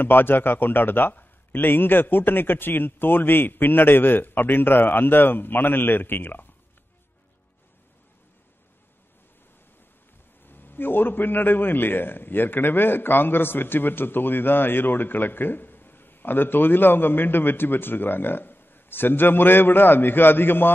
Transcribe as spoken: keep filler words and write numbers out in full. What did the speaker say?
பாஜக கொண்டாடுதா, இல்ல இங்க கூட்டணி கட்சியின் தோல்வி பின்னடைவு அப்படின்ற அந்த மனநிலையில இருக்கீங்களா? ஒரு பின்னடைவும் இல்லையே. ஏற்கனவே காங்கிரஸ் வெற்றி பெற்ற தொகுதி தான் ஈரோடு கிழக்கு. அந்த தொகுதியில் அவங்க மீண்டும் வெற்றி பெற்றிருக்கிறாங்க. சென்ற முறையை விட மிக அதிகமாக.